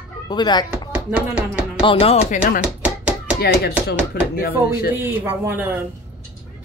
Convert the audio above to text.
We'll be back. No. Oh, no? Okay, never mind. Yeah, you got to show me put it in the oven. Before we leave, I want to.